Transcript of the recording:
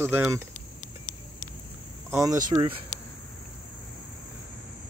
Of them on this roof.